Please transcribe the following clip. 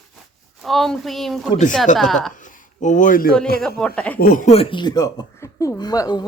ഓം ഹ്രീം കുട്ടിച്ചാത്ത. ഉവ്വോ ഇല്ലയോ? തൊലിയൊക്കെ പോട്ടെ. ഉവ്വോ ഇല്ലയോ? ഉവ്വ.